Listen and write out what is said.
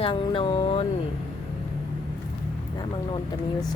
องนนท์ นะเมืองนนท์จะมีอยู่